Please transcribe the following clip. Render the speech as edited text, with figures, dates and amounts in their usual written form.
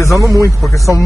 Pesando muito, porque são